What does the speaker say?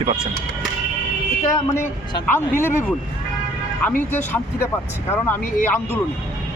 পাচ্ছেন? এটা মানে আনবিলিভেবল। আমি যে শান্তিটা পাচ্ছি, কারণ আমি এই আন্দোলনে।